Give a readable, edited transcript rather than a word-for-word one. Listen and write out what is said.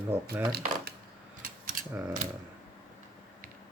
6 นะ